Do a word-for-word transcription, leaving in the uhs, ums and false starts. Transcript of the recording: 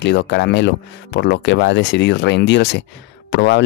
Caramelo, por lo que va a decidir rendirse. Probablemente.